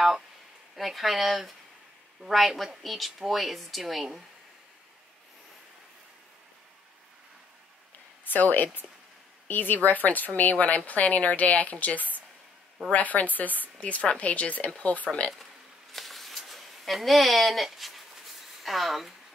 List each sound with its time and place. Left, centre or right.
0.7 s speech: centre
8.3 s speech: left
15.9 s a sound: centre